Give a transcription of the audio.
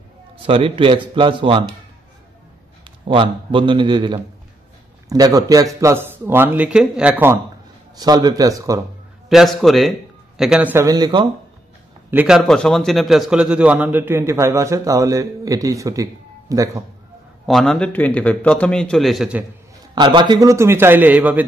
Sorry, 2x plus 1 1 বন্ধনী দিয়ে দিলাম। দেখো 2x plus 1 লিখে এখন সলভে প্রেস করো। প্রেস করে এখানে 7 লিখো, লেখার পর সমান চিহ্নে প্রেস করলে যদি 125 আসে তাহলে এটি সঠিক। দেখো 125 প্রথমেই চলে এসেছে। আর বাকিগুলো তুমি চাইলে এইভাবে।